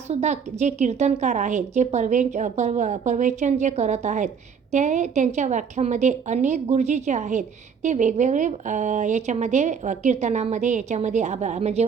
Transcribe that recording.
सुद्धा जे कीर्तनकार आहेत, जे प्रवचन जे करत आहेत, ते त्यांच्या व्याख्यामध्ये अनेक गुरुजी जे आहेत ते वेगवेगळे याच्यामध्ये कीर्तनामध्ये याच्यामध्ये म्हणजे.